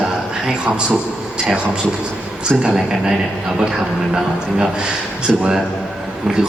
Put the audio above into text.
ให้ความสุขแชร์ความสุขซึ่งกันและกันได้เนี่ยเราก็ทำมันตลอดซึ่งก็รู้สึกว่า มันคือ